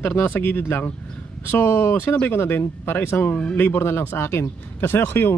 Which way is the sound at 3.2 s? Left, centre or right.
Left.